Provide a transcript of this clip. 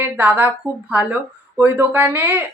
দাদা খুব ভালো। ওই দোকানে।